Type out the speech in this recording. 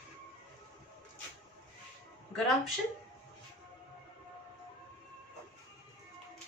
Good option.